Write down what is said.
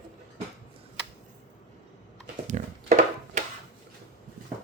Yan.